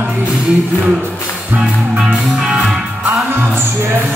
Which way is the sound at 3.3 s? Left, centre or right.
Right.